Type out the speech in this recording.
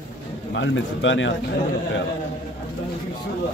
معلم الزبانة هذا ولا طيارة؟